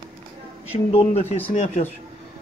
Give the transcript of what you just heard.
Şimdi onun da testini yapacağız.